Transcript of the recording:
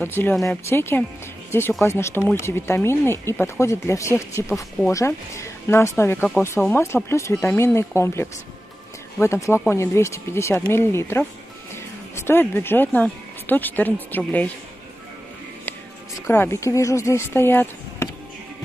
От зеленой аптеки. Здесь указано, что мультивитаминный и подходит для всех типов кожи. На основе кокосового масла плюс витаминный комплекс. В этом флаконе 250 мл. Стоит бюджетно 114 рублей. Скрабики, вижу, здесь стоят.